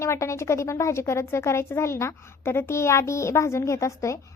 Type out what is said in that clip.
वाटाण्याची कधी पण भाजी करायची झाली ना, तर ती आधी भाजून घेत असतोय.